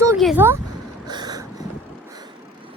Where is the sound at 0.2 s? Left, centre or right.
Centre.